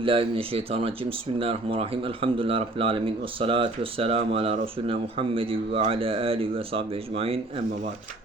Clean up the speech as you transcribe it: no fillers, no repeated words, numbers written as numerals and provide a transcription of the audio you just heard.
Billahi mineşşeytanirracim. Bismillahirrahmanirrahim. Elhamdülillahi Rabbil alemin. Ve salatu ve selamu ala Resulüne Muhammedi ve ala alihi ve sahbihi ecmain. Emma ba'd.